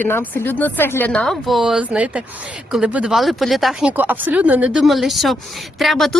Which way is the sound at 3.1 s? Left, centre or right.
Centre.